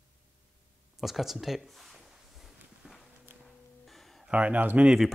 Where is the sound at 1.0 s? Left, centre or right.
Centre.